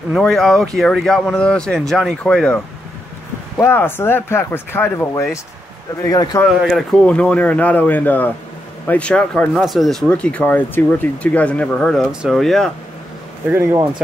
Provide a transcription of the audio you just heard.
Nori Aoki, I already got one of those, and Johnny Cueto. Wow, so that pack was kind of a waste. I mean, I got a cool Nolan Arenado and Mike Trout card, and also this rookie card, two guys I never heard of. So yeah, they're gonna go on top.